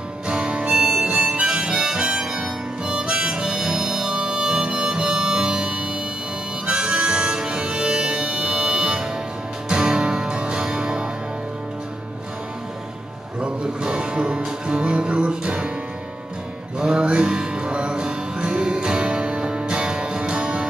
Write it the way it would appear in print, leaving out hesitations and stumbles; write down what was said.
From the crossroads to my doorstep, my star.